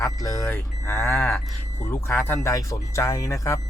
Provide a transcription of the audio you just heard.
ดเลย คุณลูกค้าท่านใดสนใจนะครับ